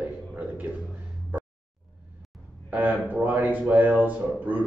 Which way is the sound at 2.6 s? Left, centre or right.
Right.